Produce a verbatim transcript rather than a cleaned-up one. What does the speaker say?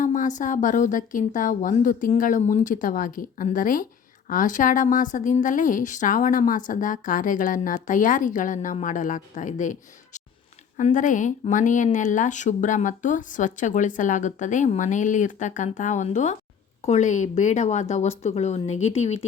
ಮಾಸ ಬರುವುದಕ್ಕಿಂತ ಒಂದು ತಿಂಗಳು ಮುಂಚಿತವಾಗಿ, ಅಂದರೆ ಆಷಾಢ ಮಾಸದಿಂದಲೇ ಶ್ರಾವಣ ಮಾಸದ ಕಾರ್ಯಗಳನ್ನು, ತಯಾರಿಗಳನ್ನು ಮಾಡಲಾಗ್ತಾ ಇದೆ. ಅಂದರೆ ಮನೆಯನ್ನೆಲ್ಲ ಶುಭ್ರ ಮತ್ತು ಸ್ವಚ್ಛಗೊಳಿಸಲಾಗುತ್ತದೆ. ಮನೆಯಲ್ಲಿ ಇರ್ತಕ್ಕಂತಹ ಒಂದು ಕೊಳೆ, ಬೇಡವಾದ ವಸ್ತುಗಳು, ನೆಗೆಟಿವಿಟಿ.